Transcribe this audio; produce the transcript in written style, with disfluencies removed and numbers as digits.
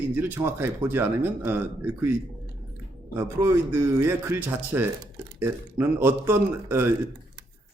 정확하게 보지 않으면 프로이드의 글 자체는 어떤